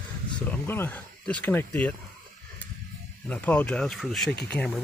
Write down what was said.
So I'm going to disconnect it, and I apologize for the shaky camera.